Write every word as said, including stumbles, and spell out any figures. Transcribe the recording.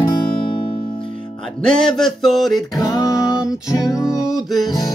I never thought it'd come to this.